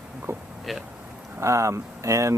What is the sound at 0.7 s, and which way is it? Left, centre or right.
Speech, centre.